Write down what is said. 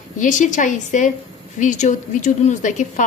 Yeşil çay ise vücudunuzdaki